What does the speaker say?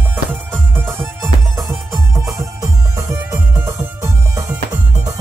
(no speech)